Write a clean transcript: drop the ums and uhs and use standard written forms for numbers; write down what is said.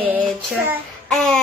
Picture.